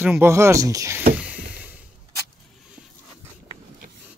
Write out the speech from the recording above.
В багажнике.